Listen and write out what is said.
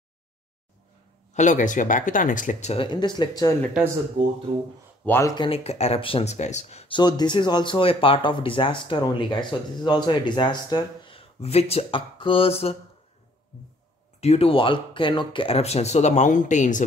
Hello guys, we are back with our next lecture. In this lecture, let us go through volcanic eruptions, guys. So this is also a part of disaster only, guys. So this is also a disaster which occurs due to volcanic eruptions. So the mountains,